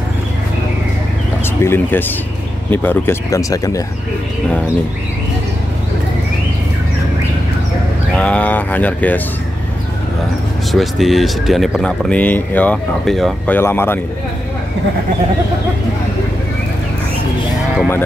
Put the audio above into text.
Tak spilin, guys. Ini baru, guys, bukan second ya. Nah, ini. Nah, anyar, guys. Ya, wis disediani pernak-pernik ya, apik ya, kaya lamaran gitu.